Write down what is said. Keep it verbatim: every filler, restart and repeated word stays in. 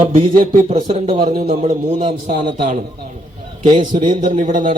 B J P president പറഞ്ഞു, നമ്മൾ മൂന്നാം സ്ഥാനത്താണ്. കെ സുരേന്ദ്രൻ ഇവിടെ.